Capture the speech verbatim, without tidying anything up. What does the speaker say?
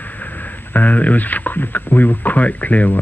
Uh, it was we were quite clear what.